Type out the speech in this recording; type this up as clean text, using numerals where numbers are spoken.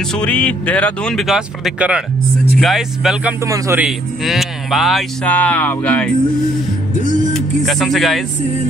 Mussoorie Dehradun Vikas Pradhikaran. Guys welcome to Mussoorie. भाई साहब guys कसम से गाइस।